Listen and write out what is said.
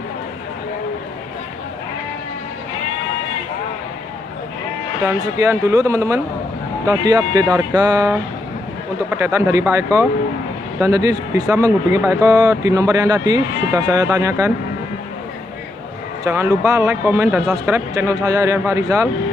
Dan sekian dulu teman-teman, tadi update harga untuk pedetan dari Pak Eko. Dan tadi bisa menghubungi Pak Eko di nomor yang tadi sudah saya tanyakan. Jangan lupa like, komen, dan subscribe channel saya Rian Farizal.